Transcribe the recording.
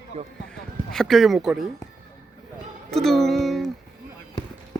합격의 목걸이. 뚜둥.